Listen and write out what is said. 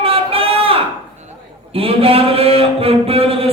ಈಗಾಗಲೇ ಒಡ್ಡೋಲಗ.